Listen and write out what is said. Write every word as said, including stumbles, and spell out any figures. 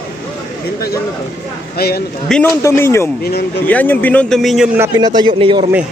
Bintag ano to? Ay, ano to? Binondominium. Binondominium. Yan yung Binondominium na pinatayo ni Yorme.